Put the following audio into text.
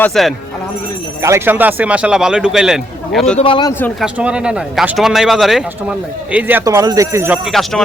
আছেন? আলহামদুলিল্লাহ। কালেকশন তো আজকে মাশাআল্লাহ ভালোই ঢুকাইলেন। গরু তো ভালো আনছেন, কাস্টমার না নাই। কাস্টমার নাই বাজারে? কাস্টমার নাই। এই যে এত মানুষ দেখতেছি, সব কি কাস্টমার?